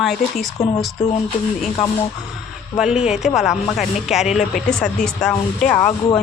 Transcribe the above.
అయితే తీసుకొని వస్తూ ఉంటుంది. ఇంకా వల్లి అయితే వాళ్ళ అమ్మకి అన్ని క్యారీలో పెట్టి సర్దిస్తూ ఉంటే ఆగు.